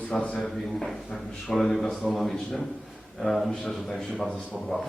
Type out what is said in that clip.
Degustacjach win, w takim szkoleniu gastronomicznym. Myślę, że to im się bardzo spodoba.